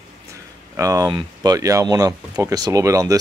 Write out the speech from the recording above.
But yeah, I want to focus a little bit on this.